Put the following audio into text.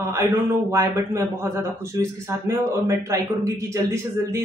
I don't know why, but मैं बहुत ज़्यादा खुश हूँ इसके साथ में और मैं ट्राई करूंगी कि जल्दी से जल्दी।